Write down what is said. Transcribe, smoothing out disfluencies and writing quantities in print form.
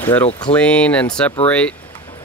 That'll clean and separate.